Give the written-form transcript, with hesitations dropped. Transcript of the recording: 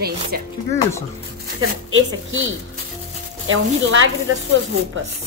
O que que é isso? Esse aqui é o milagre das suas roupas.